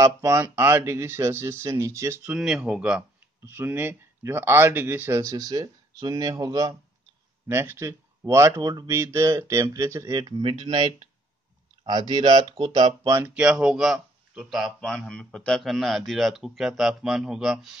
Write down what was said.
तापमान 8 degree Celsius से नीचे शून्य होगा। तो शून्य जो है 8 डिग्री सेल्सियस से शून्य होगा। Next, what would be the temperature at midnight? आधी रात को तापमान क्या होगा? तो तापमान हमें पता करना, आधी रात को क्या तापमान होगा।